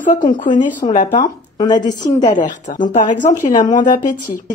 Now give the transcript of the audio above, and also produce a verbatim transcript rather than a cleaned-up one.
Une fois qu'on connaît son lapin, on a des signes d'alerte. Donc par exemple, il a moins d'appétit.